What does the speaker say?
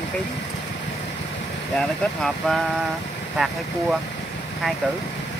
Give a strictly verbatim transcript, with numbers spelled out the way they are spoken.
Ký. Và nó kết hợp tạt hay cua hai cử.